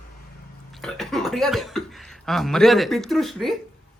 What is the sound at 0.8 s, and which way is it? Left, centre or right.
A woman's voice, centre.